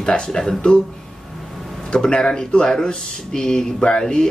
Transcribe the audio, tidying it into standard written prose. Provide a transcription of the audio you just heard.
Sudah tentu kebenaran itu harus dibali.